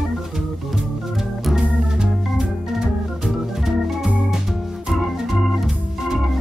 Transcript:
(no speech)